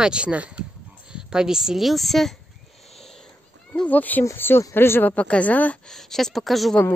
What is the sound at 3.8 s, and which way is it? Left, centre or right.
Speech, left.